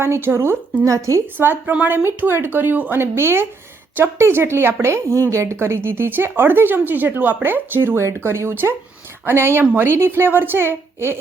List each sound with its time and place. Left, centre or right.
0.0 s a woman's voice: right
1.4 s a woman's voice: right